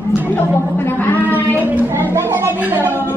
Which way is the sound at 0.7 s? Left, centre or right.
Left.